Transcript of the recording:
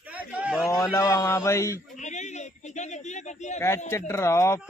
Ball हवा भाई, catch drop.